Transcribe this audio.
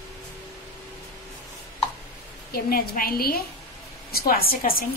ये हमने अजवाइन ली है, इसको हाथ से कसेंगे।